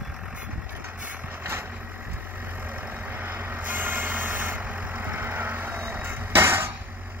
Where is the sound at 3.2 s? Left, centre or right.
Right.